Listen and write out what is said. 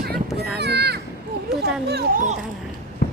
예쁘다는 예쁘다는 예쁘다나.